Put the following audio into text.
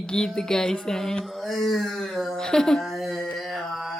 ગીત ગાય છે અહીંયા.